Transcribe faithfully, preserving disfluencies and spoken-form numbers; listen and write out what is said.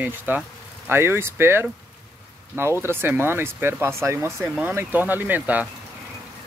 Tá? Aí eu espero, na outra semana, espero passar aí uma semana e torno a alimentar.